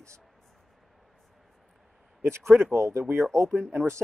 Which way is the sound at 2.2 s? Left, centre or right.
Right.